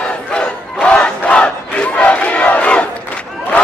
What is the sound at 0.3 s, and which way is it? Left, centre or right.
Battle cry, left.